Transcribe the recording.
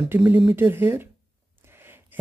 20 millimeter here.